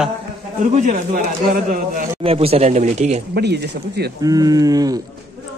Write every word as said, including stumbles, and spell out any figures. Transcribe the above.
रुको जरा, दोबारा दोबारा दोबारा। मैं पूछता रैंडमली, ठीक है? बढ़िया जैसा पूछिए। हम्म।